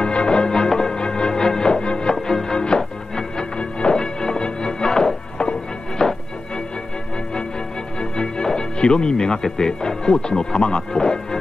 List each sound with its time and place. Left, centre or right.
0.0 s music: left
2.1 s music: centre
8.0 s speech: centre